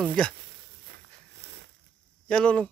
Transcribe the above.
Gel. Gel oğlum.